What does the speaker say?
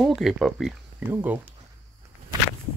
Okay, puppy. You can go.